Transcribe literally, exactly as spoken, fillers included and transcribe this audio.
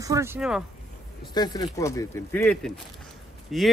Fură cineva. Stai să le spun la prieteni. Prieteni,